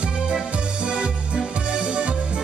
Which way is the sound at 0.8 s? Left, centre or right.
Right.